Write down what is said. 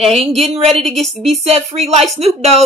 Ain't getting ready to be set free like Snoop Dogg.